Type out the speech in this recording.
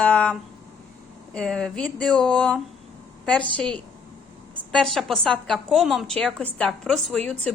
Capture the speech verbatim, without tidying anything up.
Відео перший, перша посадка комом, чи якось так, про свою цибулю.